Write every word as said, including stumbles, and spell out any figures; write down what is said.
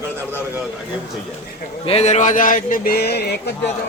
અડધા એવું થઈ જાય. બે દરવાજા એટલે બે એક જ.